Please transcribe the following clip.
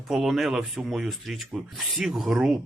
Полонила всю мою стрічку всіх груп.